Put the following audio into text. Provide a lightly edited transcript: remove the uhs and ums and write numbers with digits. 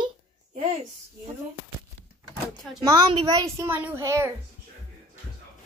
Yes, you. Okay. Mom, be ready to see my new hair.